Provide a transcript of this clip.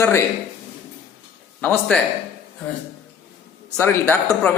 ರೀ, ನಮಸ್ತೆ. ನಮಸ್ತೆ. ಸರ್, ಇಲ್ಲಿ ಡಾಕ್ಟರ್.